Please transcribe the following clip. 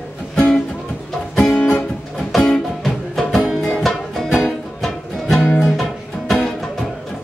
(no speech)